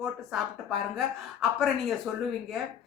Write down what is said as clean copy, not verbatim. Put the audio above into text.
போட்டு சாப்பிட்டு பாருங்கள். அப்புறம் நீங்கள் சொல்லுவீங்க.